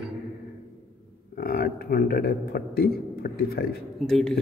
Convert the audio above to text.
240 45। 2 degree.